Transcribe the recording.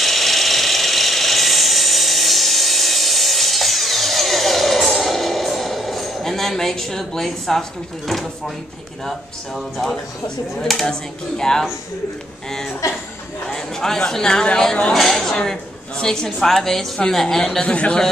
And then make sure the blade stops completely before you pick it up so the other piece of wood doesn't kick out. And alright, so now we have to measure 6 5/8 from the end of the wood.